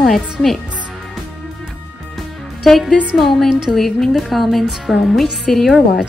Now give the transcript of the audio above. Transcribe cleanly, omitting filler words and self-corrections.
Let's mix. Take this moment to leave me in the comments from which city you're watching.